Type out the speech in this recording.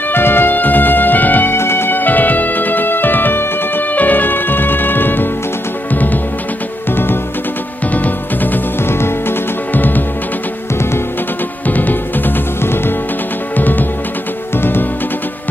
(no speech)